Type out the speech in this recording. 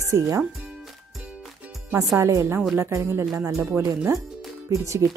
ചെയ്യാം. മസാലയെല്ലാം ഉരുളക്കിഴങ്ങിലെല്ലാം നല്ലപോലെ ഒന്ന് പിടിച്ച് കിട്ടും.